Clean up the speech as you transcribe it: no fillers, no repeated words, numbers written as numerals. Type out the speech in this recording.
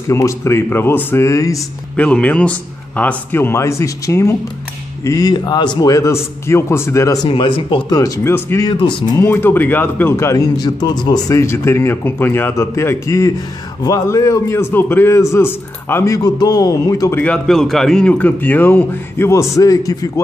Que eu mostrei para vocês, pelo menos as que eu mais estimo e as moedas que eu considero assim mais importantes. Meus queridos, muito obrigado pelo carinho de todos vocês de terem me acompanhado até aqui. Valeu, minhas nobrezas. Amigo Dom, muito obrigado pelo carinho, campeão. E você que ficou